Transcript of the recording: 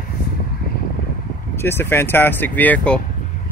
Just a fantastic vehicle.